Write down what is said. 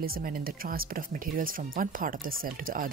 And in the transport of materials from one part of the cell to the other.